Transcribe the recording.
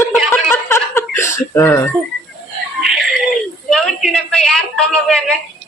ದೇವ್ರ ತಿನ್ನಪ್ಪ ಯಾರ್ ತಮ್ಮ ಬೇರೆ.